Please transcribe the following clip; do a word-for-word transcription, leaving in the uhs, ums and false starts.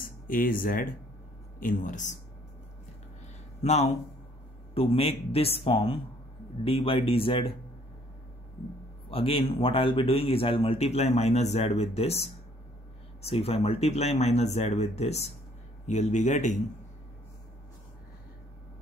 A Z inverse. Now to make this form d by dz, again what I will be doing is I will multiply minus z with this. So if I multiply minus z with this, you will be getting